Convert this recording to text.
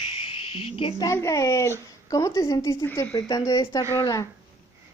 ¿Qué tal, Gael? ¿Cómo te sentiste interpretando esta rola?